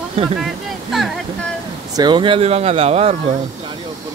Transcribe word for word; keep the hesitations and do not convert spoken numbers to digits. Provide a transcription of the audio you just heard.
Según él iban a lavar, va.